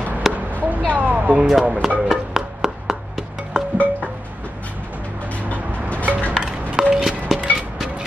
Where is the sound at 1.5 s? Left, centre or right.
Centre.